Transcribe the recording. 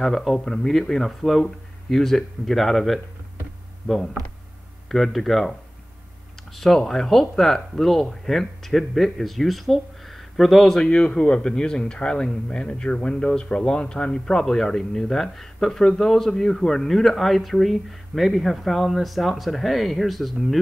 Have it open immediately in a float, use it, get out of it. Boom. Good to go. So I hope that little hint tidbit is useful. For those of you who have been using Tiling Manager Windows for a long time, you probably already knew that. But for those of you who are new to i3, maybe have found this out and said, hey, here's this new